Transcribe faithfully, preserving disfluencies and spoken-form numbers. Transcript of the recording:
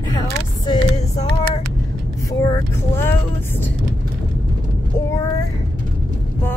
Houses are foreclosed or bought.